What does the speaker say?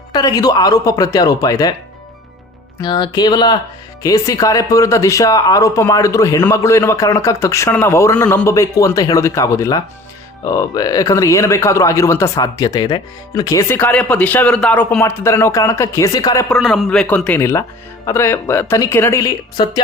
ಒಟ್ಟಾರೆಯಾಗಿ ಇದು ಆರೋಪ ಪ್ರತ್ಯಾರೋಪ ಇದೆ. ಕೇವಲ ಕೆಸಿ ಕಾರ್ಯಪ್ಪ ವಿರುದ್ಧ ದಿಶಾ ಆರೋಪ ಮಾಡಿದ್ರು ಹೆಣ್ಮಗಳು ಎನ್ನುವ ಕಾರಣಕ್ಕಾಗಿ ತಕ್ಷಣ ನಾವು ಅವರನ್ನು ನಂಬಬೇಕು ಅಂತ ಹೇಳೋದಕ್ಕಾಗೋದಿಲ್ಲ. ಯಾಕಂದರೆ ಏನು ಬೇಕಾದರೂ ಆಗಿರುವಂಥ ಸಾಧ್ಯತೆ ಇದೆ. ಇನ್ನು ಕೆಸಿ ಕಾರ್ಯಪ್ಪ ದಿಶಾ ವಿರುದ್ಧ ಆರೋಪ ಮಾಡ್ತಿದ್ದಾರೆ ಅನ್ನೋ ಕಾರಣಕ್ಕೆ ಕೆಸಿ ಕಾರ್ಯಪ್ಪರನ್ನು ನಂಬಬೇಕು ಅಂತೇನಿಲ್ಲ. ಆದರೆ ತನಿಖೆ ನಡೀಲಿ, ಸತ್ಯ.